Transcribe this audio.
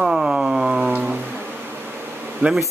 Oh. Let me.